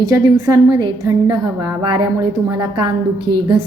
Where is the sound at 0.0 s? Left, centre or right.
Centre.